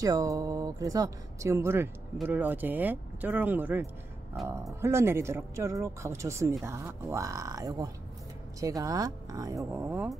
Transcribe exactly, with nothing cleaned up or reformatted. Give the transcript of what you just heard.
그래서 지금 물을 물을 어제 쪼르륵 물을 어, 흘러내리도록 쪼르륵 하고 줬습니다. 와, 요거 제가 아, 요거.